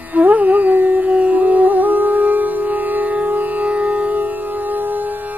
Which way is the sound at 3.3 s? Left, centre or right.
Right.